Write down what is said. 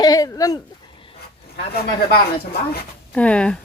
นั่น หาต้องไม่ไปบ้านนะสบาย เออ